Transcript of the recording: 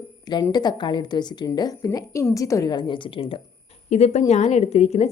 2 തക്കാളി എടുത്ത് വെച്ചിട്ടുണ്ട്. പിന്നെ ഇഞ്ചി തൊലി കളഞ്ഞ് വെച്ചിട്ടുണ്ട്. ഇതിപ്പം ഞാൻ എടുത്തിരിക്കുന്ന